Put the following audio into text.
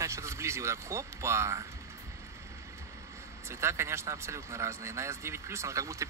Что-то сблизи, вот так, хопа. Цвета, конечно, абсолютно разные. На S9 Plus оно как будто